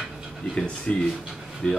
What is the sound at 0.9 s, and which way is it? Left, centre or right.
Speech, centre.